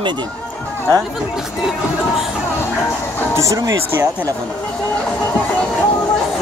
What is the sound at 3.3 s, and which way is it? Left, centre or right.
Speech, right.